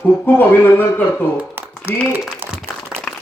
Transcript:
खूप खूप अभिनंदन करतो की.